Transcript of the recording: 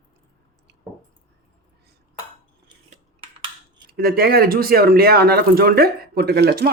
இந்த தேங்காயில் ஜூஸியாக வரும் இல்லையா, அதனால் கொஞ்சோண்டு பொட்டுக்கடலை சும்மா.